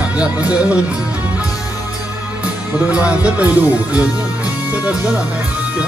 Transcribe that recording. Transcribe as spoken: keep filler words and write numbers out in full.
Cảm nhận nó dễ hơn. Một đôi loa rất đầy đủ tiếng, chất âm rất là hay.